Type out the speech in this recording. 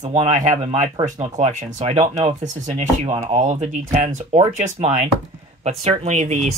The one I have in my personal collection, so I don't know if this is an issue on all of the Detens or just mine, but certainly the